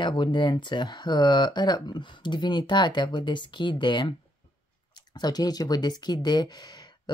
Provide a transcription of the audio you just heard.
Abundență. Divinitatea vă deschide sau ceea ce vă deschide.